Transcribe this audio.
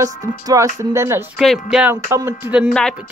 And thrust, and then I scrape down, coming to the knife.